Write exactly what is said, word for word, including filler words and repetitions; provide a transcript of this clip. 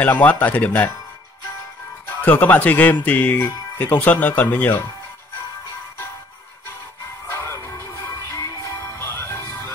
lăm oát tại thời điểm này. Thường các bạn chơi game thì cái công suất nó cần bao nhiêu.